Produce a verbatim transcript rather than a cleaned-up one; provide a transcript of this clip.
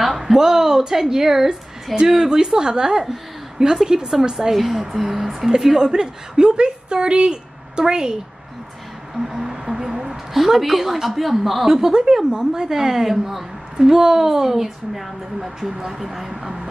Whoa, ten years. Dude, ten years. Will you still have that? You have to keep it somewhere safe. Yeah, dude. It's gonna be like If you open it, you'll be thirty-three. Oh, damn. I'm old. I'll be old. Oh my gosh. I'll be, Like, I'll be a mom. You'll probably be a mom by then. I'll be a mom. Whoa. ten years from now, I'm living my dream life and I am a mom.